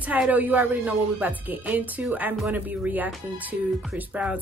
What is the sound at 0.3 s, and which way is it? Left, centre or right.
Speech, right.